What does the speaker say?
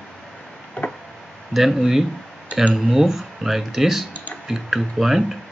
Then we can move like this, pick two point.